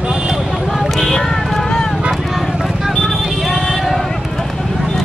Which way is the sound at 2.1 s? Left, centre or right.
Centre.